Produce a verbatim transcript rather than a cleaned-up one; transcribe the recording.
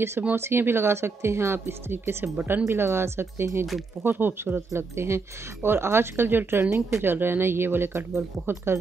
ये समोसियाँ भी लगा सकते हैं आप, इस तरीके से बटन भी लगा सकते हैं जो बहुत खूबसूरत लगते हैं। और आजकल जो ट्रेंडिंग पे चल रहा है ना, ये वाले कटवर्क बहुत कर।